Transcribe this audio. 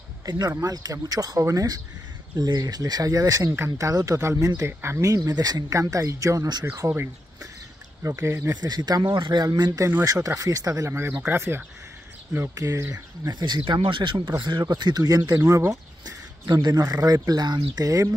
Es normal que a muchos jóvenes les haya desencantado totalmente. A mí me desencanta y yo no soy joven. Lo que necesitamos realmente no es otra fiesta de la democracia. Lo que necesitamos es un proceso constituyente nuevo donde nos replanteemos.